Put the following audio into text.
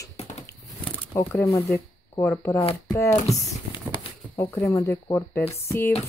O cremă de corp Rar Pears, o cremă de corp Perceive.